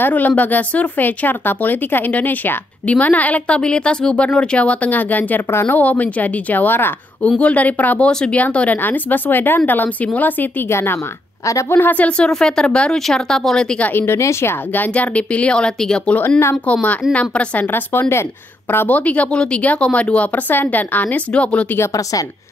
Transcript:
Baru Lembaga Survei Charta Politika Indonesia, di mana elektabilitas Gubernur Jawa Tengah Ganjar Pranowo menjadi jawara, unggul dari Prabowo Subianto dan Anies Baswedan dalam simulasi tiga nama. Adapun hasil survei terbaru Charta Politika Indonesia, Ganjar dipilih oleh 36,6% responden, Prabowo 33,2% dan Anies 23%.